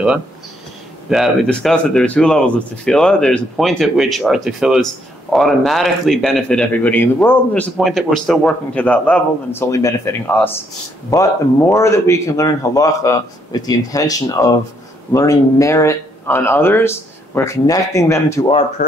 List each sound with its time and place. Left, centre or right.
1.0 s speech: centre
18.8 s speech: centre